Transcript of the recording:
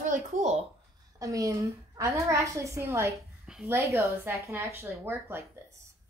Really cool. I mean, I've never actually seen like Legos that can actually work like this.